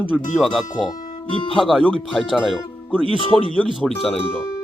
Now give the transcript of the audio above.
줄 미와 같고 이 파가 여기 파 있잖아요. 그리고 이 소리 여기 소리 있잖아요. 그죠?